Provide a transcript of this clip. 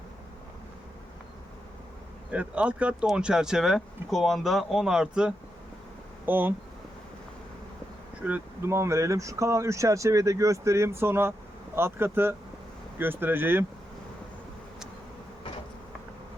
Evet, alt kat da 10 çerçeve. Bu kovanda 10 artı 10. Şöyle duman verelim. Şu kalan 3 çerçeveyi de göstereyim. Sonra alt katı göstereceğim.